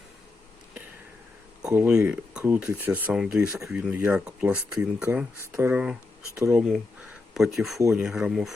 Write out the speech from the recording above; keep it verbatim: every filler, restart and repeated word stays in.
Коли крутиться сам диск, він як пластинка стара в старому патефоні, грамофоні.